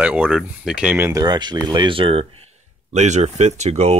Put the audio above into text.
I ordered. They came in, they're actually laser fit to go